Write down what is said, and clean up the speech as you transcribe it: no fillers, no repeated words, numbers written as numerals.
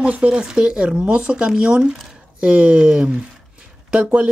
Podemos ver a este hermoso camión tal cual.